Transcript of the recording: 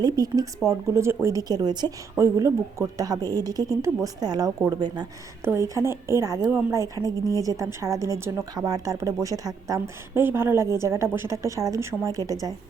Picnic স্পটগুলো যে ওইদিকে রয়েছে ওইগুলো বুক করতে হবে, এইদিকে কিন্তু বসতে অ্যালাউ করবে না। তো এইখানে এর আগেও আমরা এখানে নিয়ে যেতাম সারাদিনের জন্য খাবার, তারপরে বসে থাকতাম, বেশ ভালো লাগে এই জায়গাটা বসে থাকতে, সারাদিন সময় কেটে যায়।